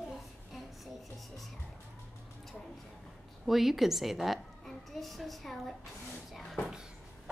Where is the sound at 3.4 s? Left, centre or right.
Centre.